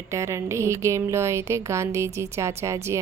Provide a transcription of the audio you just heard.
పెట్టారండి. ఈ గేమ్ లో అయితే గాంధీజీ, చాచాజీ.